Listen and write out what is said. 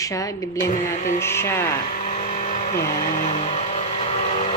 Siya, i-blend na natin siya. Ayan.